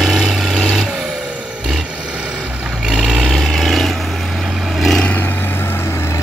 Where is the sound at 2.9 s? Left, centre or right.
Centre.